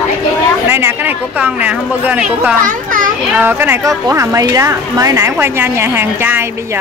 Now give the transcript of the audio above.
Đây nè, cái này của con nè, hamburger này của con. Cái này có của Hà My đó. Mới nãy qua nhà hàng chay, bây giờ.